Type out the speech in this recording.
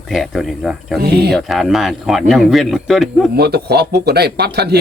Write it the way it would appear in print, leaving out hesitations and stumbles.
แท้ตัวนี้เนาะ เจ้าที่เจ้าทานมาฮอดยังเว้นตัวนี้ มัวแต่ขอปุ๊บก็ได้ปั๊บทันที